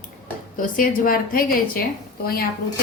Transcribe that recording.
તો સેજ વાર થઈ ગઈ છે, તો અહીંયા આપણું.